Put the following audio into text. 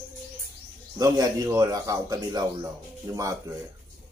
Dong ya di hola, kaon kami lawlaw ni Mother.